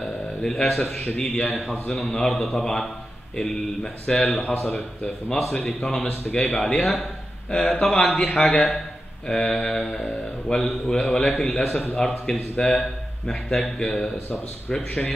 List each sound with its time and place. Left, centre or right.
0.0 s a sound: centre
1.0 s a man's voice: centre
1.5 s a man's voice: centre
4.6 s a man's voice: left
11.5 s a man's voice: centre
11.9 s a man's voice: centre